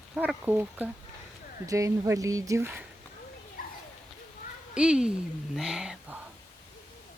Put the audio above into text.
Парковка для інвалідів. І небо.